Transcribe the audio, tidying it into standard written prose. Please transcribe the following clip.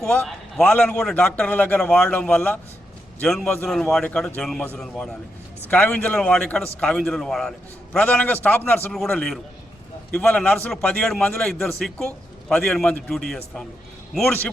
వాళ్ళను కూడా డాక్టర్ల దగ్గర వాడడం వల్ల జనరల్ మజూరులను వాడే కాడ జనరల్ మజూరులను వాడాలి, స్కావెంజర్లను వాడే కాడ స్కావెంజర్లను వాడాలి. ప్రధానంగా స్టాఫ్ నర్సులు కూడా లేరు. ఇవాళ నర్సులు 17 మందిలో ఇద్దరు సిక్కు, 15 మంది డ్యూటీ చేస్తాను. 3 షిఫ్ట్.